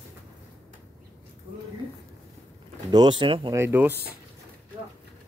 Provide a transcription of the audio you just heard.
Dos, no? May dos.